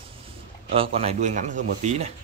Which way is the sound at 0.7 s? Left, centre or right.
Right.